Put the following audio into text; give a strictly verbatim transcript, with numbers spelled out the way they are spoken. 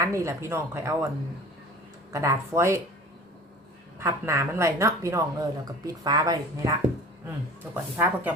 ณนี้แหละพี่น้องค่อยเอาอัน กระดาษฟอยล์ พับหนามันไว้เนาะพี่น้องเออแล้วก็ปิดฝาไว้นี่ละอืมแล้วก่อนที่พาพวกแก